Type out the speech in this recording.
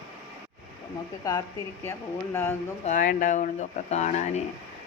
നമുക്ക് കാത്തിരിക്കുക, പൂവുണ്ടാകുന്നതും കായ ഉണ്ടാകുന്നതും ഒക്കെ കാണാൻ.